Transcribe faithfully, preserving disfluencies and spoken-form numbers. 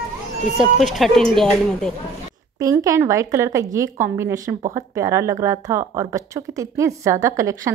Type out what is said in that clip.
ये सब कुछ थर्टीन रियाल में देखो। Pink and white colour का ये कॉम्बिनेशन बहुत प्यारा लग रहा था और बच्चों की तो इतनी ज़्यादा कलेक्शन।